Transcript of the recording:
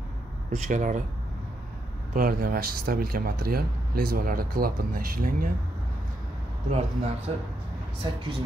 Ruchkalari bularni ham mana shu stabilka material, lezvalari klapandan ishlangan. Bularning narxi 800.